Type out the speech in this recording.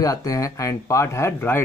जाते हैं, and part है ड्राइड।